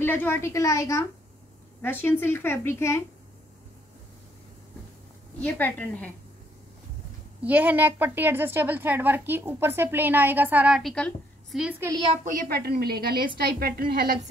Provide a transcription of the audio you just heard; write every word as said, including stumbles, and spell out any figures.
अगला जो आर्टिकल आएगा Russian silk fabric है, ये पैटर्न है। ये है नेक पट्टी adjustable thread work की, ऊपर से प्लेन आएगा सारा आर्टिकल। स्लीव्स के लिए आपको ये पैटर्न मिलेगा, less type pattern है अलग से।